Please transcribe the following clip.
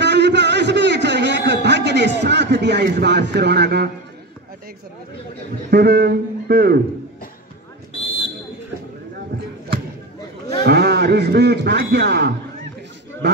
इस बीच एक भाग्य ने साथ दिया इस बार सिरोना का। 3-2। और इस बीच भाग्य।